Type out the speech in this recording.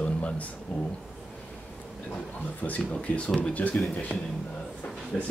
Months old on the first hit. Okay, so we just give the injection in let's